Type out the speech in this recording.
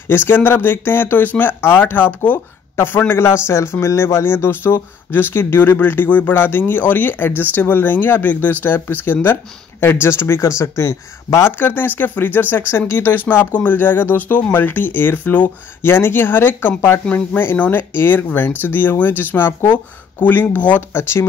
इसके अंदर आप देखते हैं तो इसमें 8 आपको टफन्ड ग्लास सेल्फ मिलने वाली हैं दोस्तों, जो इसकी ड्यूरेबिलिटी को भी बढ़ा देंगी और ये एडजस्टेबल रहेंगे, आप एक दो स्टेप इसके अंदर एडजस्ट भी कर सकते हैं। बात करते हैं इसके फ्रीजर सेक्शन की, तो इसमें आपको मिल जाएगा दोस्तों multi air flow, यानी कि हर एक कंपार्टमेंट में इन्होंने एयर वेंट्स दिए हुए हैं जिसमें आपको कूलिंग बहुत अच्छी।